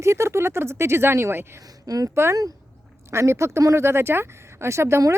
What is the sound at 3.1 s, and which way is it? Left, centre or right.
Speech, right.